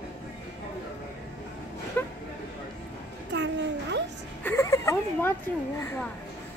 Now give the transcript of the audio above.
I was watching Roblox.